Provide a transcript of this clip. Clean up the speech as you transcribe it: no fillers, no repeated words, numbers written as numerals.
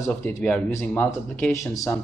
Of that we are using multiplication.